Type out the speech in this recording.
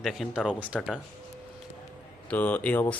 দেখেন তার অবস্থাটা। তো এই অবস্থা।